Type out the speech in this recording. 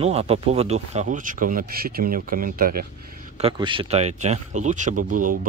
Ну а по поводу огурчиков напишите мне в комментариях, как вы считаете, лучше бы было убрать.